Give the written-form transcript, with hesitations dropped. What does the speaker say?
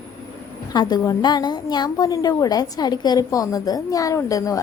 അതുകൊണ്ടാണ് ഞാൻ പൊന്നിന്റെ കൂടെ ചാടിക്കയറി പോകുന്നത്, ഞാനുണ്ടെന്ന് പറഞ്ഞു.